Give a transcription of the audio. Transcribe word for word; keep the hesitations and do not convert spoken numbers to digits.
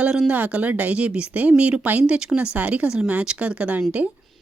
Colour ఉందో ఆ colour die చేపిస్తే మీరు పైన తెచ్చుకున్న శారీకి అసలు మ్యాచ్ కాదు కదా అంటే.